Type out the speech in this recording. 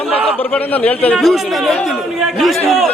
ಬರಬೇಡ, ನಾನು ಹೇಳ್ತಾ ಇದ್ದೀನಿ. ನ್ಯೂಸ್ ನಾನು ಹೇಳ್ತೀನಿ, ನ್ಯೂಸ್.